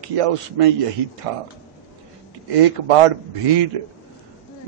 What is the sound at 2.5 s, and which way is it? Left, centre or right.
A man's voice, right.